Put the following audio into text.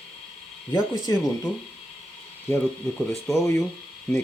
В якості ґрунту я використовую.